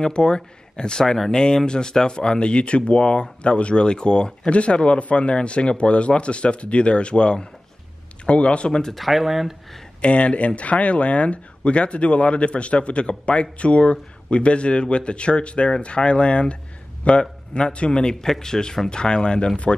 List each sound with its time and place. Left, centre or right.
0.0 s speech: left
1.0 s speech: centre
1.3 s speech: left
8.9 s speech: centre
10.0 s speech: left
18.2 s speech: centre